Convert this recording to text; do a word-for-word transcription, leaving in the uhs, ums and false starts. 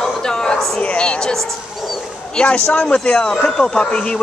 All the dogs. Yeah. He just. He just, Yeah, I saw him with the uh, pit bull puppy. He